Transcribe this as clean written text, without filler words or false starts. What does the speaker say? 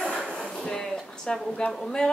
ועכשיו הוא גם אומר.